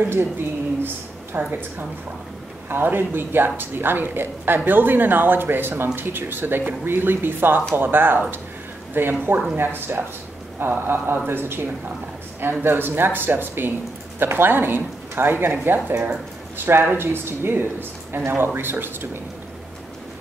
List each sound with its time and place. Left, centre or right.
0.1 s speech: right
1.3 s speech: right
2.7 s speech: right